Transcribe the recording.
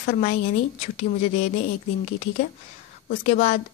फरमाएँ, यानी छुट्टी मुझे दे दें एक दिन की, ठीक है। उसके बाद।